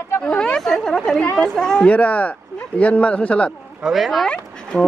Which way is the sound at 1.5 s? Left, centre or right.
Centre.